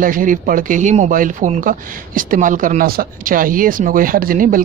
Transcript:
शरीफ पढ़ के ही mobile phone का इस्तेमाल करना चाहिए, इसमें कोई हर्ज नहीं।